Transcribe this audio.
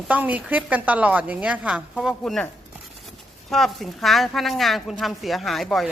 ต้องมีคลิปกันตลอดอย่างเงี้ยค่ะ เพราะว่าคุณน่ะ ชอบสินค้าพนักงานคุณทำเสียหายบ่อย